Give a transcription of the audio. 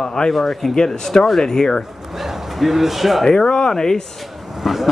Ivar can get it started here. Give it a shot. You're on, Ace.